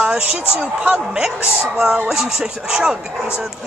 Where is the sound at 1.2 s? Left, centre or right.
Centre.